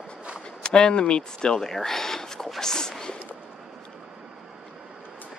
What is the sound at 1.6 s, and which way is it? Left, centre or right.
Speech, centre.